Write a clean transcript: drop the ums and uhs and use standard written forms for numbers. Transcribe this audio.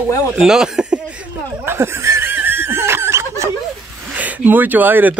Huevo. No. Mucho aire.